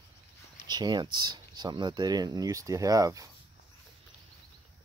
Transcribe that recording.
Chance, something that they didn't used to have.